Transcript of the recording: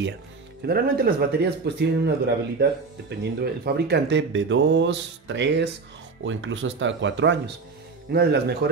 Generalmente las baterías pues tienen una durabilidad, dependiendo del fabricante, de 2, 3 o incluso hasta 4 años. Una de las mejores